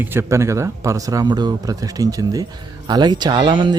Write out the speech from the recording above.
మీకు చెప్పాను కదా పరశురాముడు ప్రతిష్ఠించింది. అలాగే చాలామంది